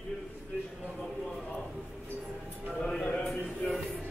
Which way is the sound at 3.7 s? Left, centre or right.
Centre.